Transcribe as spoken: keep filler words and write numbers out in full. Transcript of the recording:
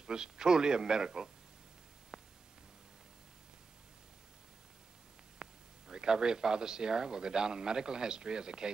Was truly a miracle. The recovery of Father Sierra will go down in medical history as a case.